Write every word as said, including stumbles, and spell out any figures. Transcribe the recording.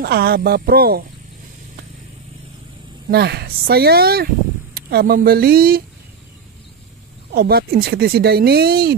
Abapro. Nah, saya uh, membeli obat insektisida ini.